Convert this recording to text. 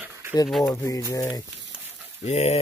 Good boy, PJ. Yeah.